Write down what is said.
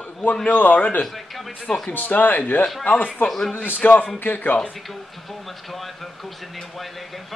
1-0 already. It's fucking started yet. How the fuck did the score from kick-off? Difficult performance, Clive, of course, in the away leg.